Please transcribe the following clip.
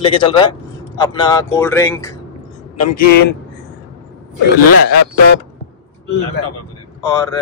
लेके चल रहा है अपना कोल्ड ड्रिंक, नमकीन, लैपटॉप और।